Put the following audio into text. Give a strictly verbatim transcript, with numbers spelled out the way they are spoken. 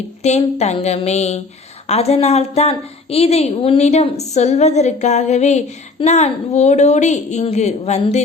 விட்டேன் தங்கமே. அதனால்தான் இதை உன்னிடம் சொல்வதற்காகவே நான் ஓடோடி இங்கு வந்து.